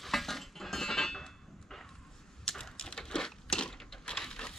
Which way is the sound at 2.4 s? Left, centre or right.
Centre.